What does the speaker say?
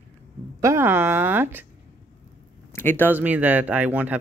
But it does mean that I won't have